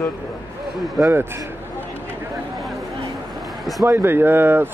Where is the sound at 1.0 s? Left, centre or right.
Right.